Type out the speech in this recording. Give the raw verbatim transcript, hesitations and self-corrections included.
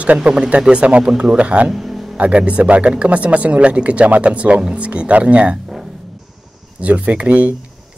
Pemerintah desa maupun kelurahan agar disebarkan ke masing-masing wilayah di Kecamatan Selong dan sekitarnya. Zulfikri.